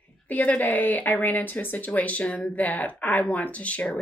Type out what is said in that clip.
The other day, I ran into a situation that I want to share with